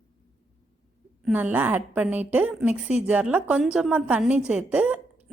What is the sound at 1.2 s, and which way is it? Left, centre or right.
A woman's voice, centre.